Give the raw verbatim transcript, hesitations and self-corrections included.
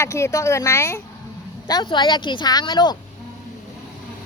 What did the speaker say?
ากขี่ตัวอื่นไหม เจ้าสวยอยากขี่ช้างไหมลูก